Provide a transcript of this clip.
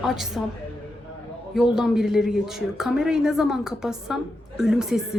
Açsam yoldan birileri geçiyor. Kamerayı ne zaman kapatsam ölüm sessizliği.